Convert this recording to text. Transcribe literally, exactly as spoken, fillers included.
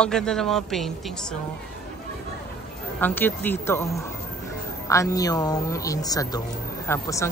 Ang ganda ng mga paintings, oh. Ang cute dito, oh. Anyong Insadong. Tapos ang